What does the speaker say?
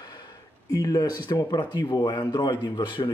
Il sistema operativo è Android in versione